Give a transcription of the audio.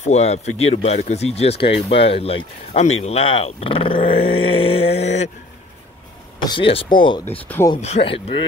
Before I forget about it, because he just came by, like, I mean, loud. See, yeah, spoiled. They spoiled brat, bro.